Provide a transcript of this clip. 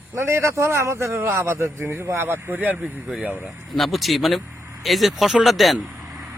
না না, এটা তো হলো আমাদের আবাদের জিনিস, আবাদ করি আর বিক্রি করি আমরা। না বুঝছি, মানে এই যে ফসলটা দেন।